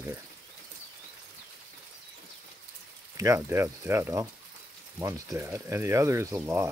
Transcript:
Here. Yeah, Dad's dead, huh? One's dead, and the other is alive.